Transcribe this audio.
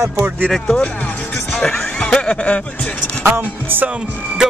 Por director. Some go.